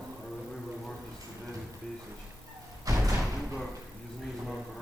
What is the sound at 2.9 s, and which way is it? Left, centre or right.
Music, right.